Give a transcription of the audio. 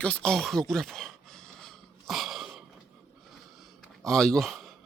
꼈어. 아우, 옆구리 아파. 아, 이거.